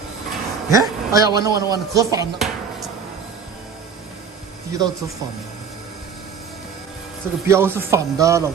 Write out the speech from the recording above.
哎，哎呀，完了完了完了，折反了，第一道折反了，这个标是反的，老。